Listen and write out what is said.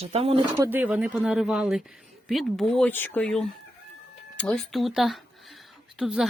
Там у них ходи, вони понаривали під бочкою. Ось тут. Ось тут.